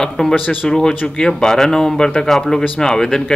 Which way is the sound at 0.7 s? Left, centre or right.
Centre.